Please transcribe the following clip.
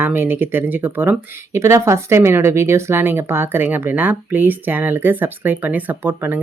நாம் இன்றைக்கி தெரிஞ்சுக்க போகிறோம். இப்போ தான் ஃபஸ்ட் டைம் என்னோடய வீடியோஸ்லாம் நீங்கள் பார்க்குறீங்க அப்படின்னா ப்ளீஸ் சேனலுக்கு சப்ஸ்கிரைப் பண்ணி சப்போர்ட் பண்ணுங்கள்.